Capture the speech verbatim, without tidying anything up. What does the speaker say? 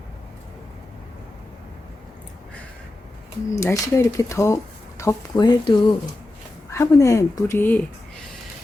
음, 날씨가 이렇게 더 덥고 해도 화분에 물이